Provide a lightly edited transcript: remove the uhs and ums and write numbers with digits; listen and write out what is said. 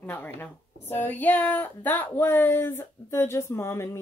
Not right now. So yeah, that was the Just Mom and Me.